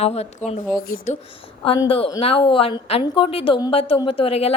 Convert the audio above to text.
ನಾವು ಹತ್ಕೊಂಡು ಹೋಗಿದ್ದು ಒಂದು ನಾವು ಅಂದ್ಕೊಂಡಿದ್ದು 9, 9:30ಗೆಲ್ಲ.